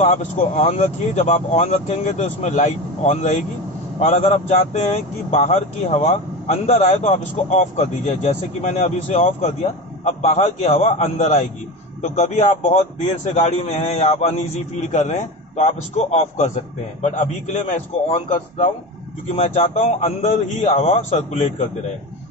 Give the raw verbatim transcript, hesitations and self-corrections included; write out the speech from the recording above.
आप इसको ऑन रखिए। जब आप ऑन रखेंगे तो इसमें लाइट ऑन रहेगी, और अगर आप चाहते हैं कि बाहर की हवा अंदर आए तो आप इसको ऑफ कर दीजिए। जैसे कि मैंने अभी इसे ऑफ कर दिया, अब बाहर की हवा अंदर आएगी। तो कभी आप बहुत देर से गाड़ी में हैं या आप अनईजी फील कर रहे हैं तो आप इसको ऑफ कर सकते हैं। बट अभी के लिए मैं इसको ऑन कर सकता हूँ क्योंकि मैं चाहता हूँ अंदर ही हवा सर्कुलेट करते रहे।